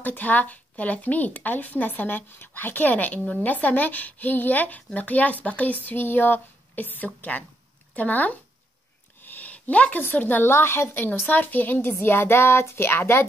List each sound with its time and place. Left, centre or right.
0.0 s a woman's voice: left
9.2 s a sound: left
9.9 s a woman's voice: left
10.5 s a woman's voice: left
11.2 s a woman's voice: left
11.8 s a woman's voice: left